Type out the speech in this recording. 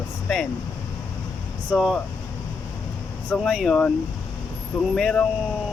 10. So ngayon, kung merong